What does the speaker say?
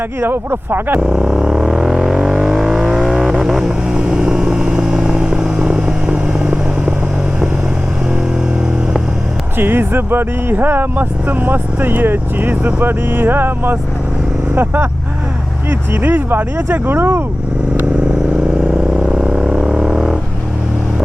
নাকি? দেখো পুরো ফাঁকা। चीज बड़ी है मस्त मस्त, ये चीज बड़ी है मस्त। কি জিনিস বানিয়েছে গুরু।